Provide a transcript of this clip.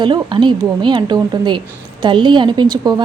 అని భూమి అంటూ ఉంటుంది. తల్లి అనిపించుకోవాలి.